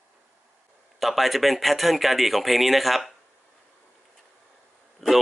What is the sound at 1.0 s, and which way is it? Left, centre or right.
Speech, centre.